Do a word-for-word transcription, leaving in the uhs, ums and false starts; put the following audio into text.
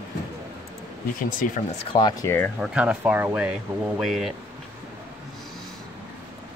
You can see from this clock here, we're kind of far away, but we'll wait it.